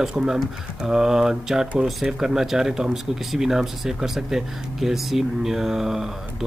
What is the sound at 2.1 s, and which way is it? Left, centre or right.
Speech, centre.